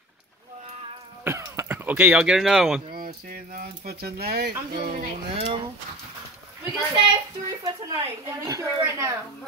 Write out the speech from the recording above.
Wow. Okay, y'all get another one. You want to see another one for tonight? I'm doing the next one. We can save 3 for tonight and do 3 right now.